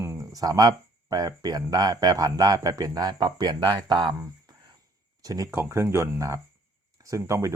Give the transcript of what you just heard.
สามารถแปรเปลี่ยนได้ แปรผันได้ แปรเปลี่ยนได้ ปรับเปลี่ยนได้ตาม ชนิดของเครื่องยนต์นะครับ ซึ่งต้องไปดู